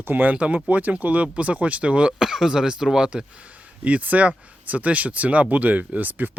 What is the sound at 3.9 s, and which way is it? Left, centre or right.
Speech, right.